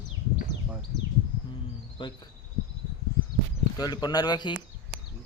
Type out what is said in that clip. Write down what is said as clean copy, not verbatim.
પૈક તો પન્નાર વાખી.